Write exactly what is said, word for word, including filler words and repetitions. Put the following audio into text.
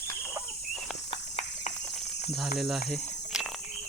झालेलं आहे.